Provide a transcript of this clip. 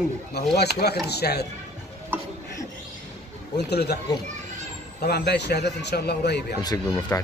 ما هواش واخد الشهادة، وانتوا اللي تحكموا. طبعا باقي الشهادات ان شاء الله قريب يعني. امسك بالمفتاح.